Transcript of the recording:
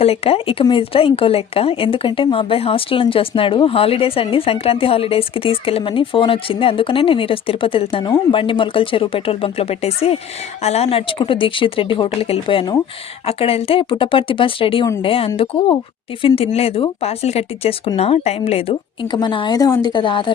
లెక్క, ఇక మీదట ఇంకో లెక్క. ఎందుకంటే మా అబ్బాయి హాస్టల్ నుంచి వస్తున్నాడు. హాలిడేస్ అండి, సంక్రాంతి హాలిడేస్కి తీసుకెళ్ళమని ఫోన్ వచ్చింది. అందుకనే నేను ఈరోజు తిరుపతి వెళ్తాను. బండి మొలకల చెరువు పెట్రోల్ బంక్లో పెట్టేసి అలా నడుచుకుంటూ దీక్షిత్ రెడ్డి హోటల్కి వెళ్ళిపోయాను. అక్కడ వెళ్తే పుట్టపర్తి బస్ రెడీ ఉండే, అందుకు టిఫిన్ తినలేదు, పార్సిల్ కట్టించేసుకున్నా, టైం లేదు. ఇంకా మన ఆయుధం ఉంది కదా, ఆధార్.